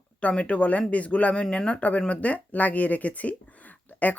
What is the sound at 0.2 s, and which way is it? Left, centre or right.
Speech, left.